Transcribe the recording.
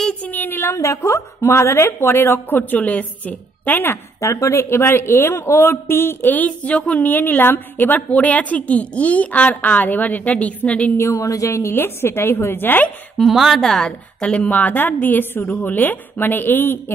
নিয়ে নিলাম, দেখো মাদারের পরের অক্ষর চলে এসছে, তাই না? তারপরে এবার MOTH যখন নিয়ে নিলাম, এবার পড়ে আছে কি ই আর আর। এবার এটা ডিকশনারির নিয়ম অনুযায়ী নিলে সেটাই হয়ে যায় মাদার। তাহলে মাদার দিয়ে শুরু হলে, মানে এই